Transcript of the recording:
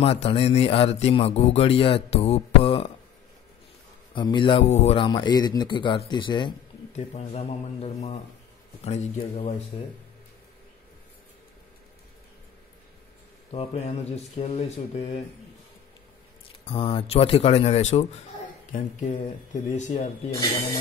ધણીની આરતીમાં ગોગડિયા ધૂપ મિલાવો હો રામા, એ રીતની કંઈક આરતી છે. તે પણ રામા મંડળમાં ઘણી જગ્યાએ ગવાય છે. તો આપણે એનો જે સ્કેલ લઈશું તે ચોથી કાળીને લઈશું, કેમ કે તે દેશી આરતી અને રામા.